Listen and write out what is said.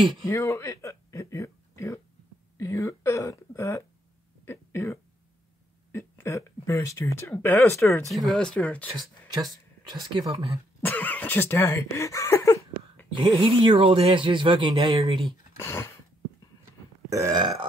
You, bastards, bastards, you bastards. Just give up, man. Just die. Your 80-year-old ass just fucking die already.